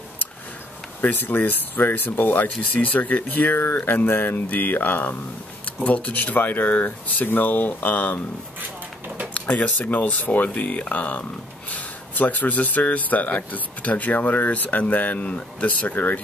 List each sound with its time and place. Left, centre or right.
1.0 s speech: left
9.3 s speech: left